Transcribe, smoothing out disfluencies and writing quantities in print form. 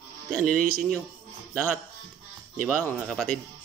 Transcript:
Yan, linisin nyo lahat. Di ba mga kapatid?